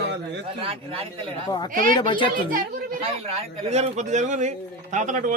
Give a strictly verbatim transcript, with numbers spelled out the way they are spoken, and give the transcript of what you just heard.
అక్క వీడియో మంచిగా వస్తుంది. కొద్ది జరుగుతుంది తాతనట్టు.